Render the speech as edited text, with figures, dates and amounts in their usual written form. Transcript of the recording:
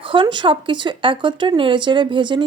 এখন সব কিছু একত্রে নেড়েচেড়ে ভেজে।